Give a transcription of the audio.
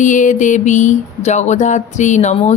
প্রিয়ে Devi Jagaddhatri.